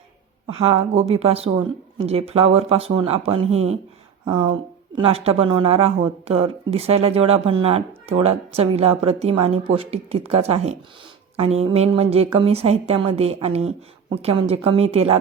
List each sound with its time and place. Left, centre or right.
0.4 s speech: right